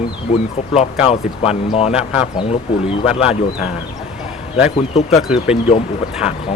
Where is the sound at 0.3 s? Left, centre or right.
Left.